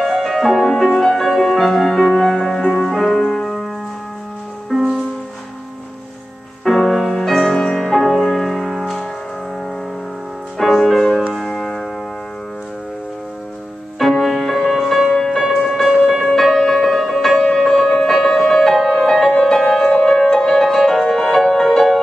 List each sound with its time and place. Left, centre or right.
0.0 s music: centre
4.7 s music: centre
6.6 s music: centre
10.6 s music: centre
14.2 s music: centre